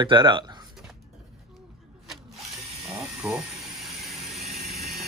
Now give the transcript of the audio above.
Check that out. Oh, that's cool.